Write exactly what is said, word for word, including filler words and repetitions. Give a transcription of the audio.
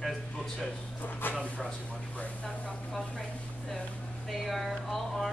As the book says, zombie crossing, watch your brain. Zombie crossing, watch your brain. So they are all armed.